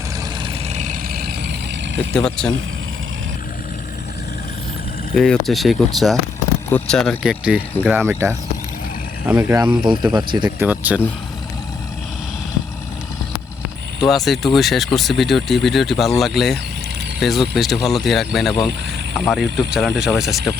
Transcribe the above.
দেখতে পাচ্ছেন। এই হচ্ছে সেই কোচ্চার আর কি একটি গ্রাম, এটা আমি গ্রাম বলতে পারছি, দেখতে পাচ্ছেন। তো আজ এইটুকুই শেষ করছি ভিডিওটি। ভিডিওটি ভালো লাগলে ফেসবুক পেজটি ফলো দিয়ে রাখবেন এবং আমার ইউটিউব চ্যানেলটি সবাই সাবস্ক্রাইব।